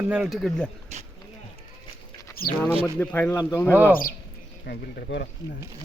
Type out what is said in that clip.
Ticket द्या. नाना मधले final आमचा उमेदवार. हो.